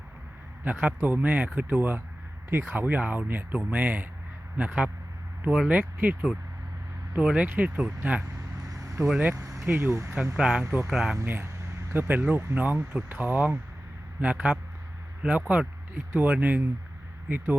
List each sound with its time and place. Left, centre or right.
0.6 s speech: right
7.2 s speech: centre
7.4 s speech: right
8.7 s vehicle: right
9.6 s speech: right
10.3 s speech: centre
11.3 s a sound: right
12.3 s speech: right